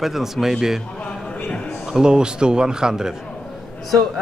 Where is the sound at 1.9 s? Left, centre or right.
Centre.